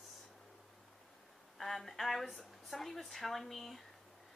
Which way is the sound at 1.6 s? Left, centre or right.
Centre.